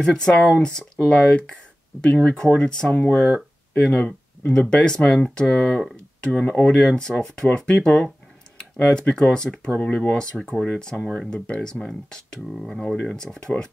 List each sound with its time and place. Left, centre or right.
0.0 s speech: centre
8.5 s computer keyboard: centre
9.1 s speech: centre
10.3 s speech: centre
10.6 s speech: centre